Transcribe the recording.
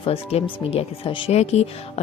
First glimpse media के साथ share की। और।